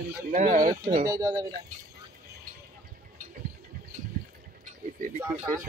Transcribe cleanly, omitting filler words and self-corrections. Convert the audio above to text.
না, ওই তো। দেওয়া যাবে না। খুব।